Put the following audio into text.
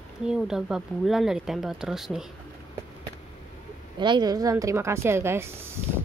Ini udah berapa bulan dari tempel terus nih. Ya gitu, dan terima kasih ya guys.